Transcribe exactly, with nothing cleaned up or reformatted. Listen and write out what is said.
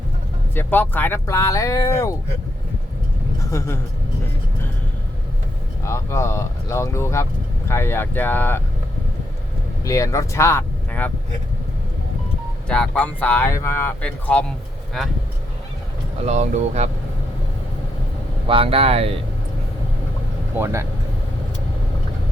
เสียป๊อปขายน้ำปลาแล้ว อ๋อก็ลองดูครับ ใครอยากจะเปลี่ยนรสชาตินะครับ จากปั๊มสายมาเป็นคอมนะ มาลองดูครับ วางได้หมดอะ